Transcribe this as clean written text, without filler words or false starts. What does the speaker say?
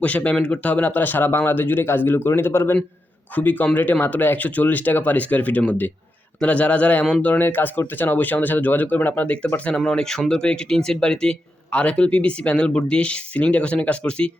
পয়সা পেমেন্ট করতে হবে না, আপনারা সারা বাংলাদেশ জুড়ে কাজগুলো করে নিতে পারবেন খুবই কম রেটে, মাত্র 140 টাকা পার স্কোয়ার ফিটের মধ্যে। আপনারা যারা যারা এমন ধরনের কাজ করতে চান অবশ্যই আমাদের সাথে যোগাযোগ করবেন। আপনারা দেখতে পাচ্ছেন আমরা অনেক সুন্দর করে একটি টিন সেট বাড়িতে RFL PVC panel board দিয়ে সিলিং ডেকোরেশনের কাজ করছি।